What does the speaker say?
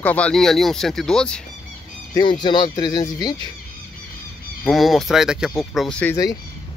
Cavalinho ali, um 112. Tem um 19320. Vamos mostrar aí daqui a pouco pra vocês aí.